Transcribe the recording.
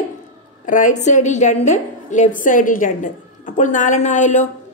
Right സൈഡിൽ 2, left സൈഡിൽ 2. അപ്പോൾ നാലെണ്ണമായല്ലോ.